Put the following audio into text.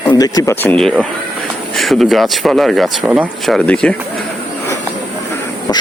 দেখতে পাচ্ছেন যে শুধু গাছপালা আর গাছপালা চারিদিকে।